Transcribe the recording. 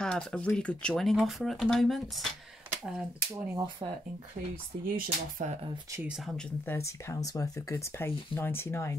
Have a really good joining offer at the moment. The joining offer includes the usual offer of choose £130 worth of goods, pay 99.